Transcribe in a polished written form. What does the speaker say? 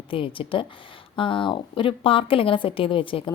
വെച്ചിട്ട് ഒരു പാർക്കിലിങ്ങനെ സെറ്റ് ചെയ്ത് വെച്ചേക്കുന്ന.